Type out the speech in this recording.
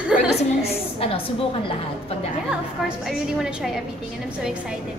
Or gusto mong subukan lahat pagdaanan? Yeah, of course. I really want to try everything and I'm so excited.